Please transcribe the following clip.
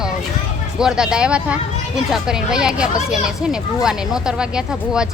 ગોરદાદા આવ્યા હતા, પૂજા કરીને વયા ગયા. પછી અમે છે ને ભુવાને નોતરવા ગયા હતા. ભુવાજી.